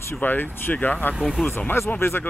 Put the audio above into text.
Vai chegar à conclusão. Mais uma vez.